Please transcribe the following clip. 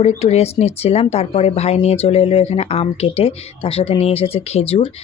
একটু রেস্ট নিচ্ছিলাম, তারপরে ভাই নিয়ে চলে এলো এখানে আম কেটে, তার সাথে নিয়ে এসেছে খেজুর।